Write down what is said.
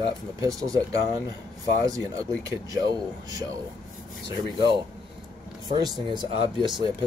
Got from the Pistols at Dawn, Fozzy, and Ugly Kid Joe show. So here we go. The first thing is obviously a